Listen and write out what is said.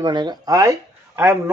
बनेगा। I am.